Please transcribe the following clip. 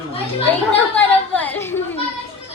एकदम बरोबर.